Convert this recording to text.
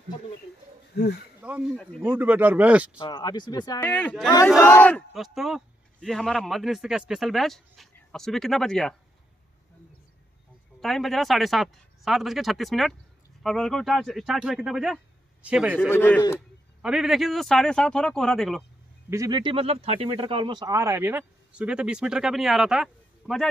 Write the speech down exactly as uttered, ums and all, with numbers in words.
Good, better, best. हाँ, अभी सुबह से आए दोस्तों, ये हमारा मध्य निषेध का स्पेशल बैच। और सुबह कितना बज गया? टाइम बज रहा साढ़े सात, सात बज के छत्तीस मिनट। और वर्कआउट स्टार्ट हुआ कितना बजे? छः बजे से। अभी भी देखिए तो साढ़े सात हो रहा, कोहरा देख लो। विजिबिलिटी मतलब थर्टी मीटर का ऑलमोस्ट आ रहा है अभी, है ना। सुबह तो बीस मीटर का भी नहीं आ रहा था। मजा।